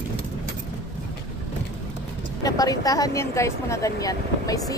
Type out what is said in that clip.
Naparintahan yan guys, mga ganyan. May